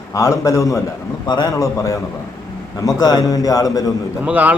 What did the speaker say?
ആളും ബലമൊന്നുമല്ല, നമ്മൾ പറയാനുള്ളത് പറയാന്നുള്ളതാണ്. നമുക്ക് അതിനു വേണ്ടി ആളും ബലമൊന്നുമില്ല. നമുക്ക് ആൾ.